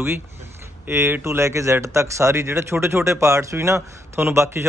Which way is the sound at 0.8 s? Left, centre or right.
Centre.